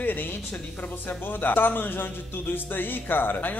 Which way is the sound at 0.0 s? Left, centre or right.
Left.